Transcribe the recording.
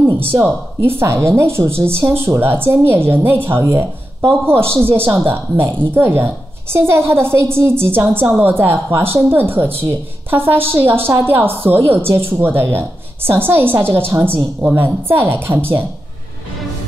领袖与反人类组织签署了歼灭人类条约，包括世界上的每一个人。现在他的飞机即将降落在华盛顿特区，他发誓要杀掉所有接触过的人。想象一下这个场景，我们再来看片。